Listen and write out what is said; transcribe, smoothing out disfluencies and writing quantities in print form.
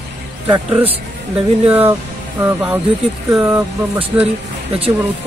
Tractors, नवीन औद्योगिक machinery याची.